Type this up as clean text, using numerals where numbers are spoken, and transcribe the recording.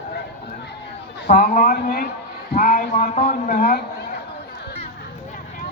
200 เมตร ชายมอต้นนะครับ